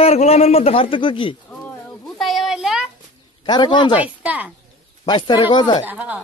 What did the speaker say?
আর গোলামের মধ্যে পার্থক্য কি? কারে কোন যায়? বাইস্তারে কোন যায়?